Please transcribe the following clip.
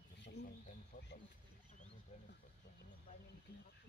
Die haben doch schon einen kleinen Vorplatz. Schon einen kleinen Vorplatz.